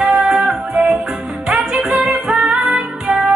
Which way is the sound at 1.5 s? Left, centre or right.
Centre.